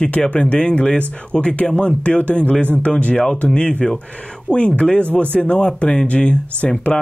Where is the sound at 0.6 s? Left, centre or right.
Left.